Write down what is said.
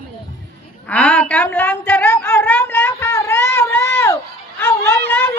กำลังจะเริ่มเอาเริ่มแล้วค่ะเร็วเร็วเอาล้มแล้ว